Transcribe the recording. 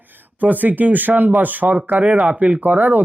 Prosecution বা সরকারের appeal করার।